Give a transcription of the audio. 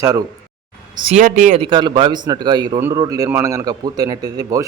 CRDA అధికారులు భావిస్తున్నట్టుగా ఈ రెండు రోడ్ల నిర్మాణం కనుక పూర్తయినట్టయితే భవిష్యత్.